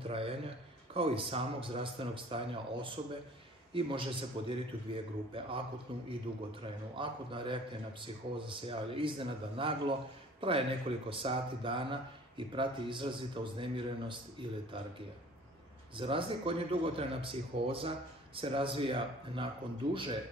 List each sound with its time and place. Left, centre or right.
0.0 s a sound: right
0.9 s speech: right
6.6 s speech: centre
16.0 s speech: centre